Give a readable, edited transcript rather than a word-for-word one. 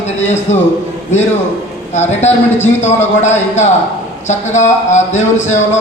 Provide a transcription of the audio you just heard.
తెలియజేస్తూ వీరు రిటైర్మెంట్ జీవితంలో కూడా ఇంకా చక్కగా దేవుని సేవలో.